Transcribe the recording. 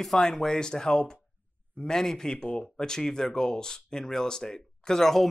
Find ways to help many people achieve their goals in real estate because our whole